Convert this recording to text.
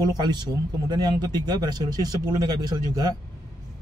kali zoom. Kemudian yang ketiga beresolusi 10 megapiksel juga.